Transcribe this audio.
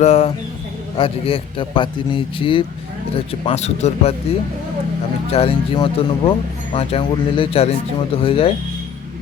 আজকে একটা পাতি নিয়েছি, এটা হচ্ছে 5 সুতোর পাতি। আমি 4 ইঞ্চি মতো নেবো, 5 আঙুল নিলে 4 ইঞ্চি মতো হয়ে যায়।